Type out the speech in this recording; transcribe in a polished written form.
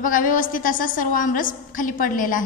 बघा व्यवस्थित असा सर्व आमरस खाली पडलेला आहे.